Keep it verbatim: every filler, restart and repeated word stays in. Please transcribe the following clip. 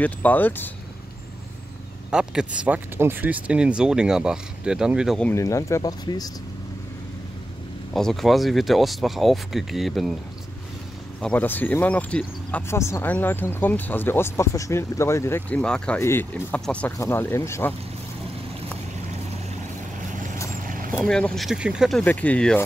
Wird bald abgezwackt und fließt in den Sodinger Bach, der dann wiederum in den Landwehrbach fließt. Also quasi wird der Ostbach aufgegeben. Aber dass hier immer noch die Abwassereinleitung kommt, also der Ostbach verschwindet mittlerweile direkt im A K E, im Abwasserkanal Emscher. Haben wir ja noch ein Stückchen Köttelbecke hier.